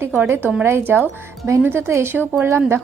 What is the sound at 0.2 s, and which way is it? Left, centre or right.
A woman's voice, right.